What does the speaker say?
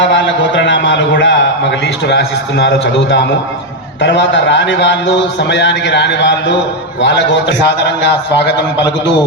వాళ్ళ గోత్రనామాలు కూడా మాకు లిస్టు రాసిస్తున్నారు, చదువుతాము. తర్వాత రాని వాళ్ళు, సమయానికి రాని వాళ్ళు వాళ్ళ గోత్ర సాదరంగా స్వాగతం పలుకుతూ.